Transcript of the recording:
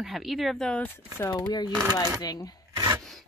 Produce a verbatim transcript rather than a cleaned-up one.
Don't have either of those, so we are utilizing